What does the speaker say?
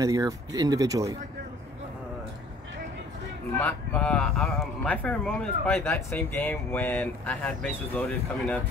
Of the year individually? My favorite moment is probably that same game when I had bases loaded coming up.